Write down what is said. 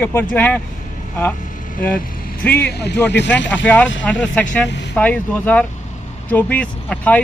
ऊपर जो है 3 जो different FIR under section 27 2024, 28।